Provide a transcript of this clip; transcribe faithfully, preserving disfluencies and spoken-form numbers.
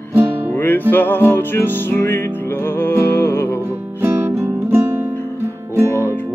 Without your sweet love, what